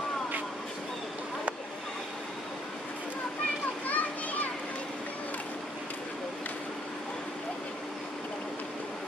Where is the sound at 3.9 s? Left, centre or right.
Left.